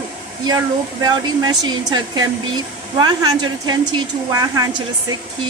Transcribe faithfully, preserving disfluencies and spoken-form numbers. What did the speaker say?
Ear loop welding machine, it can be one hundred twenty to one hundred sixty.